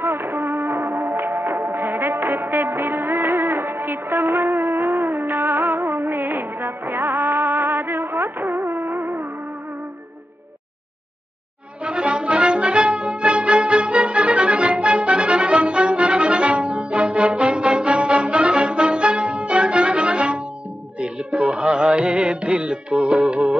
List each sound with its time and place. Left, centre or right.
0.0 s music: right
11.8 s brass instrument: right
21.0 s music: right